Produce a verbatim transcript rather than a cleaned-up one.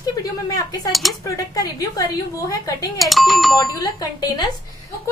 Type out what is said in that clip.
की वीडियो में मैं आपके साथ जिस प्रोडक्ट का रिव्यू कर रही हूँ वो है कटिंग एज के मॉड्यूलर कंटेनर्स। तो